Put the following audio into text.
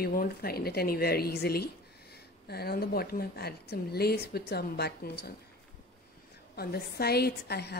You won't find it anywhere easily. And on the bottom I've added some lace with some buttons on. On the sides I have